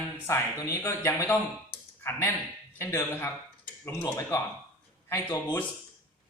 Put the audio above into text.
ใส่ตัวนี้ก็ยังไม่ต้องขันแน่นเช่นเดิมนะครับหลวมๆไว้ก่อน ให้ตัวบูช